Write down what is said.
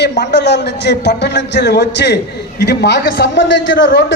మండలాల నుంచి పట్టణం నుంచి వచ్చి ఇది మాకు సంబంధించిన రోడ్డు.